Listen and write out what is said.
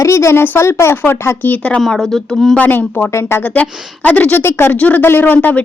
ಮರೀದೇನೆ ಸ್ವಲ್ಪ ಎಫರ್ಟ್ ಹಾಕಿ ಈ ಥರ ಮಾಡೋದು ತುಂಬಾ ಇಂಪಾರ್ಟೆಂಟ್ ಆಗುತ್ತೆ. ಅದ್ರ ಜೊತೆ ಖರ್ಜೂರದಲ್ಲಿರುವಂಥ.